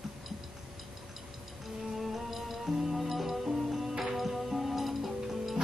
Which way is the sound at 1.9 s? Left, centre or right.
Centre.